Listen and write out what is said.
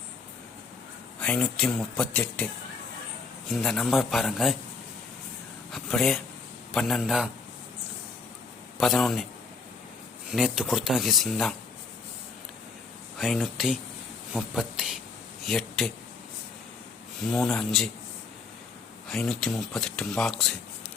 538 இந்த நம்பர் பாருங்கள். அப்படியே 12 11 நேற்று கொடுத்த கெஸிங் தான். 538 3 5 538 பாக்ஸு.